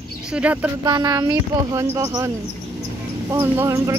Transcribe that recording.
Sudah tertanami pohon-pohon. Pohon-pohon.